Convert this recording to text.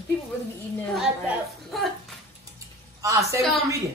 People really be eating them. Like, Save it for meeting.